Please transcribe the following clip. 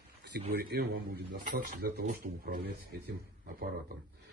Категории М вам будет достаточно для того, чтобы управлять этим аппаратом.